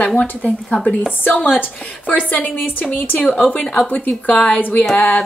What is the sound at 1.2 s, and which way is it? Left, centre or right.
A woman's voice, left.